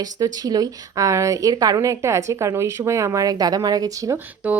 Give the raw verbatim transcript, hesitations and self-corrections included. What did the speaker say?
তো ছিলই। আর এর কারণে একটা আছে, কারণ ওই সময় আমার এক দাদা মারা গেছিলো, তো।